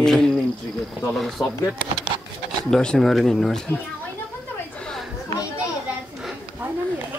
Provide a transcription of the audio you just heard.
Entry gate, तलको सब gate. दर्शन गरेर हिँड्नुपर्छ।